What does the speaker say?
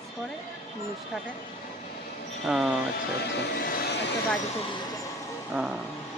করে মুনিশ খাটে। ও আচ্ছা আচ্ছা। একটা বাড়িতে নিয়ে যায়। ও।